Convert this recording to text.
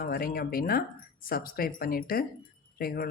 வரீங்க அப்படின்னா சப்ஸ்கிரைப் பண்ணிவிட்டு ரெகுலர்.